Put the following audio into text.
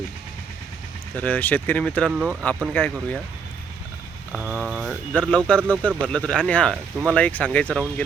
तर शेतकरी मित्रांनो, आपण काय करूया, जर लवकरात लवकर भरलं तर. आणि हां, तुम्हाला एक सांगायचं राहून गेलं.